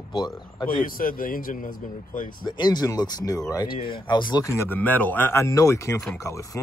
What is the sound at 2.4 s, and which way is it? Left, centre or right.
Speech, centre.